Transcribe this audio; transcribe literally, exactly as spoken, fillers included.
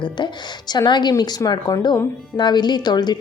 ಚೆನ್ನಾಗಿ ಮಿಕ್ಸ್ ಮಾಡಿಕೊಂಡು ನಾವಿಲ್ಲಿ ತೊಳೆದಿಟ್ಟು.